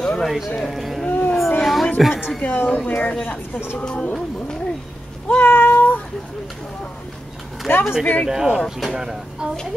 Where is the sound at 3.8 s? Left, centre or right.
Left.